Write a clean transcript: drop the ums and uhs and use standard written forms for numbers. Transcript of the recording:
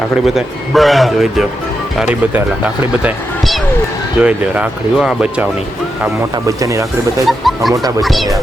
રાખડી બતાય, જોઈ દો. તારી બતાવેલા રાખડી બતાય, જોઈ લો રાખડી હો. આ બચ્ચાઓની, આ મોટા બચ્ચાની રાખડી બતાવી દો. આ મોટા બચ્ચાની.